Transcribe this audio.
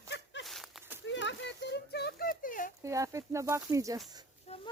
Kıyafetlerim çok kötü. Kıyafetine bakmayacağız.